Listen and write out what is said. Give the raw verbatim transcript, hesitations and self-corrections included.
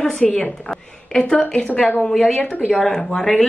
Lo siguiente, esto, esto queda como muy abierto, que yo ahora me lo puedo arreglar.